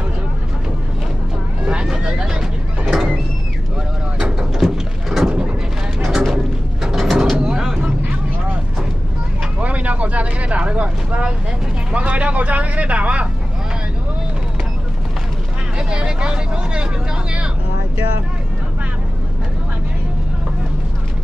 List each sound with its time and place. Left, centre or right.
1.7 s vehicle: centre
2.9 s door: centre
4.6 s a sound: centre
6.2 s music: centre
7.3 s vehicle: centre
9.6 s vehicle: right
15.8 s vehicle: centre